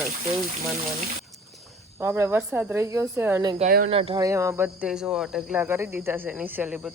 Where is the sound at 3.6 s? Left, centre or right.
Right.